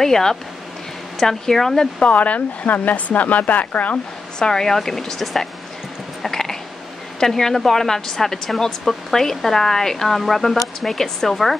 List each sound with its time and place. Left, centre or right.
0.0 s speech: centre
2.0 s speech: left
4.4 s speech: centre
6.2 s a sound: centre
7.2 s speech: centre